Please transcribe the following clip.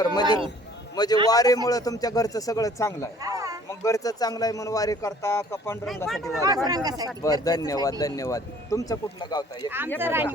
म्हणजे म्हणजे वारीमुळे तुमच्या घरचं सगळं चांगलं आहे. मग घरचं चांगलं आहे म्हणून वारी करता का पांडुरंगासाठी वारी करता? बर, धन्यवाद धन्यवाद. तुमचं कुठलं गाव आहे?